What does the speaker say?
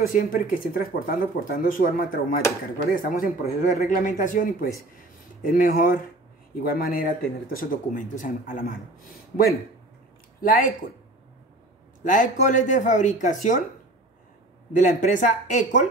Siempre que estén transportando, portando su arma traumática. Recuerden que estamos en proceso de reglamentación y pues es mejor, igual manera, tener todos esos documentos a la mano. Bueno, la Ecol. La Ecol es de fabricación de la empresa Ecol.